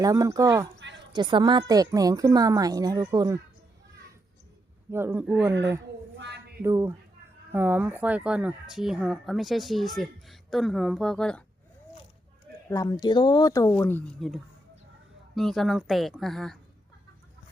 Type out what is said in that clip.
แล้วมันก็จะสามารถแตกแหนงขึ้นมาใหม่นะทุกคน ยอดอ้วนๆเลย ดู หอมค่อยก็เนาะชีหอมไม่ใช่ชีสิ ต้นหอมพ่อก็ ลำโตโตนี่นี่ดู นี่กำลังแตกนะคะ